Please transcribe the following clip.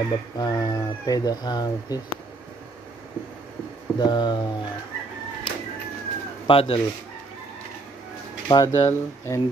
Pedal, this the paddle and.